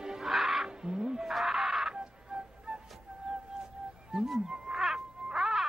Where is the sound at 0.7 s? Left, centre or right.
Centre.